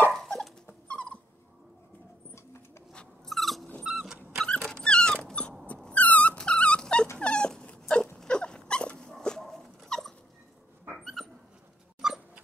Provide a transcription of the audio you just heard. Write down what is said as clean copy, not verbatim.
(no speech)